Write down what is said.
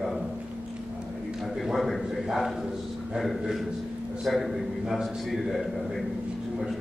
I think one thing is they have to, this is competitive business. And secondly, we've not succeeded at making too much.